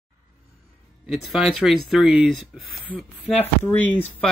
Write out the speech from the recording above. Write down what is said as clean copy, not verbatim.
It's Five Nights at Freddy's 3's, FNAF 3's.